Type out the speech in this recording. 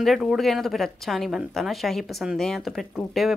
टूट गए ना तो फिर अच्छा नहीं बनता ना, शाही पसंदे हैं तो फिर टूटे हुए।